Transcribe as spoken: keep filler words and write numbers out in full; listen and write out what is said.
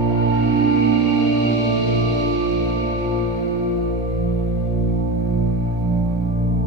(no speech)